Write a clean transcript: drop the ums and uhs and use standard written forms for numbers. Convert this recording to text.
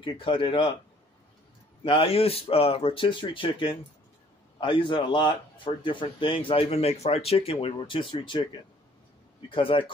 Could cut it up. Now I use rotisserie chicken. I use it a lot for different things. I even make fried chicken with rotisserie chicken because I